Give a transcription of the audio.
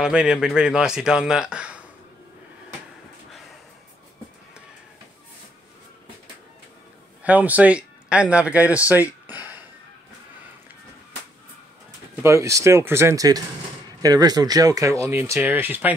Aluminium, been really nicely done that. Helm seat and navigator seat. The boat is still presented in original gelcoat on the interior. She's painted.